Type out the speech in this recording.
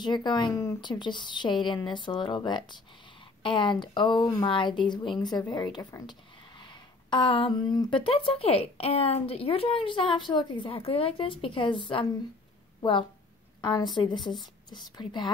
You're going to just shade in this a little bit. And oh my, these wings are very different. But that's okay. And your drawing does not have to look exactly like this because, well, honestly, this is pretty bad.